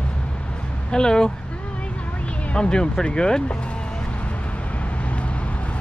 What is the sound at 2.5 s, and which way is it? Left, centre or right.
Speech, left.